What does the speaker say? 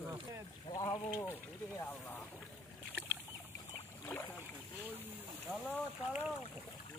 চলো চলো।